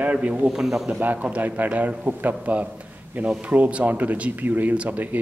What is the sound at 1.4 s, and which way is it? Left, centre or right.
A man's voice, right.